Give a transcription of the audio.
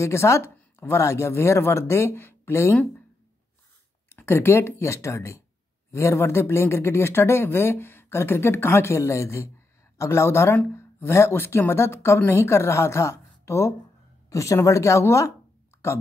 के साथ वर आ गया। Where were they playing cricket yesterday, where were they playing cricket yesterday, वे कल क्रिकेट कहाँ खेल रहे थे। अगला उदाहरण, वह उसकी मदद कब नहीं कर रहा था, तो क्वेश्चन वर्ड क्या हुआ? कब।